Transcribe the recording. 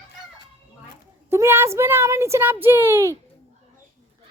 তুমি আসবে না, আমার নিচে নামছি।